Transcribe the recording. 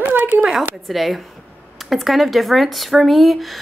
Really liking my outfit today. It's kind of different for me.